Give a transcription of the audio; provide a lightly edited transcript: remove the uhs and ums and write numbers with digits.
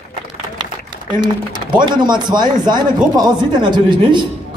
In Beutel Nummer 2 seine Gruppe aus, sieht er natürlich nicht.